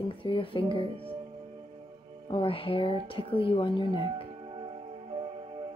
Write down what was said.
Through your fingers, or a hair tickle you on your neck.